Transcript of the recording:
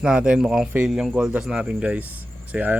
Natin, mukhang fail yung gold dust natin, guys. Kasi ayaw